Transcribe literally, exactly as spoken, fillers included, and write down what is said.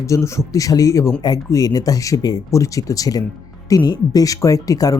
একজন শক্তিশালী এবং একগুঁয়ে নেতা হিসেবে পরিচিত ছিলেন। তিনি বেশ কয়েকটি কারণে।